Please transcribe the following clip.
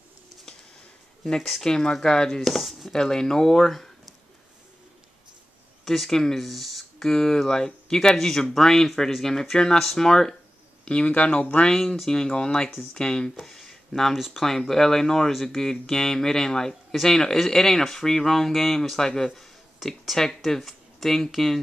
Next game I got is LA Noire. This game is good. Like, you gotta use your brain for this game. If you're not smart and you ain't got no brains, you ain't gonna like this game. Now I'm just playing, but LA Noire is a good game. It ain't like it ain't a free roam game. It's like a detective thinking.